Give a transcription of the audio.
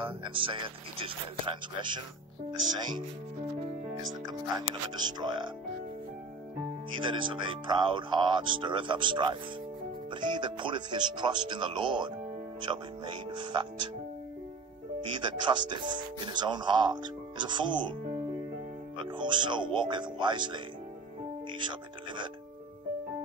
And saith, It is no transgression, the same is the companion of a destroyer. He that is of a proud heart stirreth up strife, but he that putteth his trust in the Lord shall be made fat. He that trusteth in his own heart is a fool, but whoso walketh wisely, he shall be delivered.